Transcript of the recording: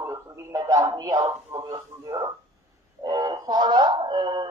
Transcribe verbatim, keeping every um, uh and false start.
Alıyorsun, bilmeden niye alıp kullanıyorsun diyorum. E, sonra e,